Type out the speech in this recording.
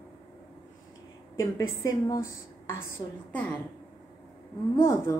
Que empecemos a soltar modos.